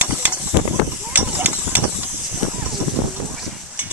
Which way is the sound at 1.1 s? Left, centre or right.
Right.